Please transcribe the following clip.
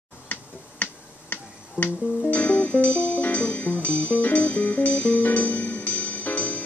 (no speech)